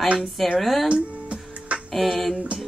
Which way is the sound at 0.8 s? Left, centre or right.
Right.